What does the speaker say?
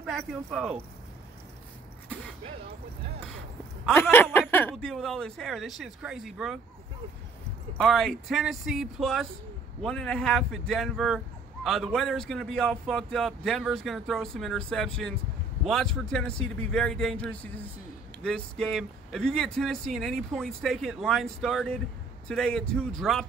Back and forth. I don't know how white people deal with all this hair. This shit's crazy, bro. All right, Tennessee plus 1.5 at Denver. The weather is going to be all fucked up. Denver's going to throw some interceptions. Watch for Tennessee to be very dangerous this game. If you get Tennessee in any points, take it. Line started today at 2. Drop.